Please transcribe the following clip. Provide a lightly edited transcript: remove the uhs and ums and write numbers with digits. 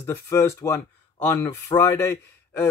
The first one on Friday.